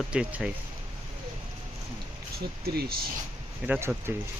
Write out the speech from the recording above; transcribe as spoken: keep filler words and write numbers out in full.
ছত্রিশ সাইজ। ছত্রিশ। এটা ছত্রিশ।